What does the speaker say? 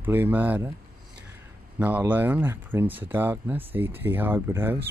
Blue Marder, Not Alone, Prince of Darkness, ET Hybrid House,